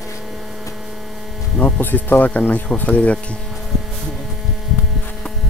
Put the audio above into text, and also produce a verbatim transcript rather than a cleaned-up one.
No, pues sí estaba canijo salir de aquí.